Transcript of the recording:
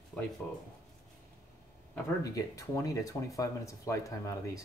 LiPo. I've heard you get 20 to 25 minutes of flight time out of these.